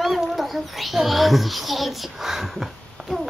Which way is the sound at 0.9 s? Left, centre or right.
Centre.